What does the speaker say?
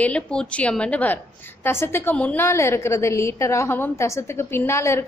70 வரும். தசத்துக்கு முன்னால் இருக்கிறது லீட்டராகவும் தசத்துக்கு பின்னால் இருக்கிற